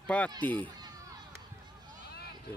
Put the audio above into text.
Pati.